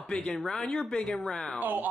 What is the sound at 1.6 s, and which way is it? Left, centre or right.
Speech, right.